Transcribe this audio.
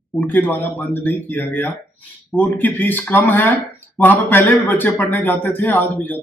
उनके द्वारा बंद नहीं किया गया। वो उनकी फीस कम है, वहां पे पहले भी बच्चे पढ़ने जाते थे, आज भी जाते।